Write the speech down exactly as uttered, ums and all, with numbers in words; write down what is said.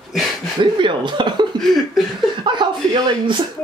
Leave me alone. I have feelings.